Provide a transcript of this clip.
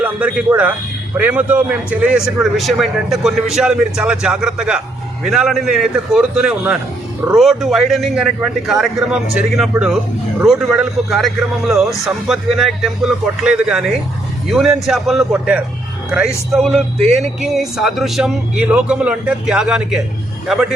అందరికీ కూడా ప్రేమతో మేము తెలియజేసేటువంటి విషయం ఏంటంటే, కొన్ని విషయాలు మీరు చాలా జాగ్రత్తగా వినాలని నేనైతే కోరుతూనే ఉన్నాను. రోడ్డు వైడనింగ్ అనేటువంటి కార్యక్రమం జరిగినప్పుడు రోడ్డు వెడల్పు కార్యక్రమంలో సంపత్ వినాయక్ టెంపుల్ కొట్టలేదు, కానీ యూనియన్ చేపలను కొట్టారు. క్రైస్తవులు దేనికి సాదృశ్యం ఈ లోకంలో అంటే త్యాగానికే. కాబట్టి.